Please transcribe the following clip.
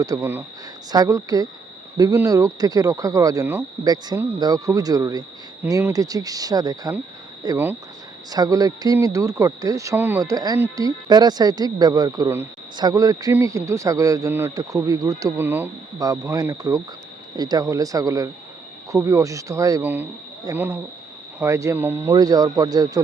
গুরুত্বপূর্ণ। ছাগলকে বিভিন্ন রোগ থেকে রক্ষা করার জন্য ভ্যাকসিন দেওয়া খুবই জরুরি। নিয়মিত চিকিৎসা দেখান এবং ছাগলের কৃমি দূর করতে সময়মতো অ্যান্টি প্যারাসাইটিক ব্যবহার করুন। ছাগলের কৃমি কিন্তু ছাগলের জন্য একটা খুবই গুরুত্বপূর্ণ বা ভয়ানক রোগ। এটা হলে ছাগলের খুবই অসুস্থ হয় এবং এমন হয় যে মরে যাওয়ার পর্যায়ে চলে।